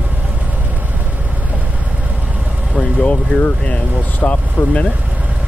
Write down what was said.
We're gonna go over here and we'll stop for a minute.